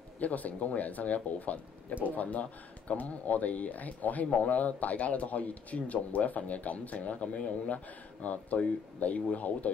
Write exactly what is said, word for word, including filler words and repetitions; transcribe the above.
一個成功嘅人生嘅一部分，一部分啦。咁我哋希我希望啦，大家咧都可以尊重每一份嘅感情啦，咁樣樣咧，啊對你會好，對。